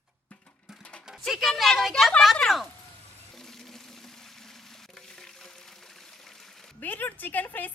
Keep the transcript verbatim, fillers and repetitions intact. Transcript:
Chicken வேக வைக்க பாத்திரம். Beetroot chicken fry.